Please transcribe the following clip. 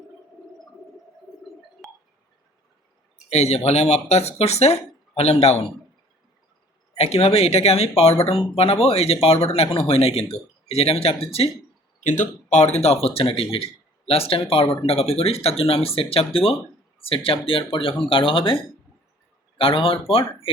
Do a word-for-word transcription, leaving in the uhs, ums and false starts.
এই যে volume up কাজ করছে, ভলিউম ডাউন। একইভাবে এটাকে আমি পাওয়ার বাটন বানাবো। এই যে পাওয়ার বাটন এখনও হয় নাই কিন্তু, এই যেটা আমি চাপ দিচ্ছি কিন্তু পাওয়ার কিন্তু অফ হচ্ছে না টিভির। লাস্টে আমি পাওয়ার বাটনটা কপি করি, তার জন্য আমি সেট চাপ দিব। সেট চাপ দেওয়ার পর যখন গাঢ় হবে, গাঢ় হওয়ার পর।